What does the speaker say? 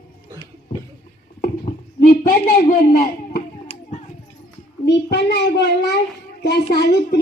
मी पण नाही बोलणार. मी पण नाही बोलणार. त्या सावित्री.